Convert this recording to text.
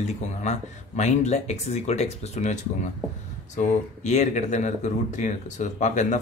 எழுதிக்கோங்க. ஆனால் மைண்டில் x is equal to x plus 2ன்னு வச்சுக்கோங்க. ஸோ ஏ இருக்க இடத்துல என்ன இருக்குது? ரூட் 3 இருக்குது. ஸோ பார்க்க இருந்தால்.